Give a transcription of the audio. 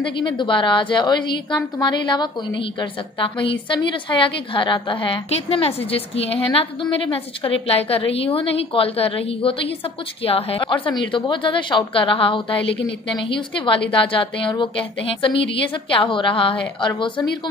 जिंदगी में दोबारा आ जाए और ये काम तुम्हारे अलावा कोई नहीं कर सकता। वहीं समीर हया के घर आता है कि इतने मैसेजेस किए हैं ना तो तुम मेरे मैसेज का रिप्लाई कर रही हो, नहीं कॉल कर रही हो, तो ये सब कुछ क्या है। और समीर तो बहुत ज्यादा शाउट कर रहा होता है, लेकिन इतने में ही उसके वालिद आ जाते हैं और वो कहते हैं समीर ये सब क्या हो रहा है। और वो समीर को